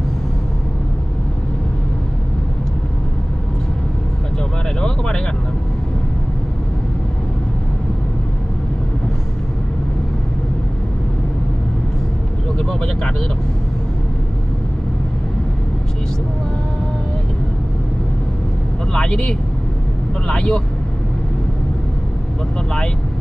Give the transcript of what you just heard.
เขาเจ้ามาได้แล้วก็มาได้กันครับ ยกขึ้นมาบรรยากาศซื่อดอก สวยๆ รถหลายอยู่ดิ รถหลายอยู่ รถหลาย